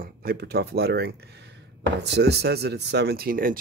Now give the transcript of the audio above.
Hypertuff lettering. So this says that it's 17 inches.